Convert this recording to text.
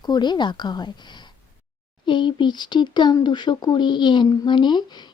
করে রাখা হয়। এই বীজটির দাম 220 ইয়েন, মানে।